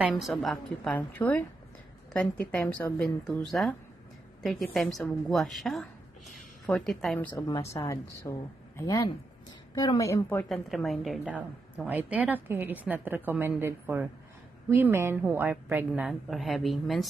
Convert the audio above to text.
Times of acupuncture, 20 times of ventosa, 30 times of gua sha, 40 times of massage. So, ayan. Pero may important reminder daw. Yung iTeraCare is not recommended for women who are pregnant or having menstruation.